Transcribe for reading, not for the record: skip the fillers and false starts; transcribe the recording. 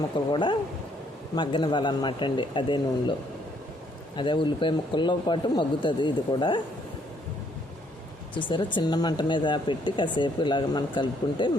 ముక్కలు కూడా మగ్గనివ్వాలన్నమాట అండి. అదే నూనెలో, అదే ఉల్లిపాయ ముక్కల్లో పాటు మగ్గుతుంది ఇది కూడా. చూసారా, చిన్న మంట మీద పెట్టి కాసేపు ఇలాగ మనం కలుపుకుంటే.